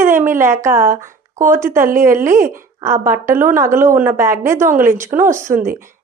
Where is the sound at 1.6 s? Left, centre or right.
Centre.